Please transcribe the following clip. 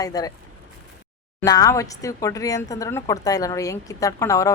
ಇದ್ದಾರೆ. ನಾವು ಹಚ್ತೀವಿ ಕೊಡ್ರಿ ಅಂತಂದ್ರೂ ಕೊಡ್ತಾ ಇಲ್ಲ ನೋಡಿ, ಹೆಂಗೆ ಕಿತ್ತಾಡ್ಕೊಂಡು ಅವರವ್ರ.